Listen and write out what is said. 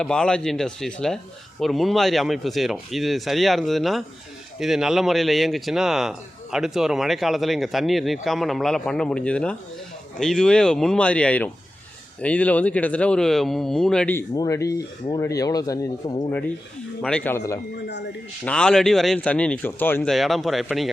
பாலாஜி இண்டஸ்ட்ரீஸில் ஒரு முன்மாதிரி அமைப்பு செய்கிறோம். இது சரியாக இருந்ததுன்னா, இது நல்ல முறையில் இயங்குச்சுன்னா, அடுத்து ஒரு மழைக்காலத்தில் இங்கே தண்ணீர் நிற்காமல் நம்மளால் பண்ண முடிஞ்சதுன்னா இதுவே முன்மாதிரி ஆயிரும். இதில் வந்து கிட்டத்தட்ட ஒரு 3 அடி 3 அடி 3 அடி எவ்வளோ தண்ணி நிற்கும்? 3 அடி மழைக்காலத்தில் 4 அடி வரையில் தண்ணி நிற்கும். இந்த இடம் பூரா இப்போ நீங்கள்.